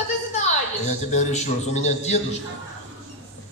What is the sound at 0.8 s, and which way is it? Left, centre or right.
A man's voice, centre.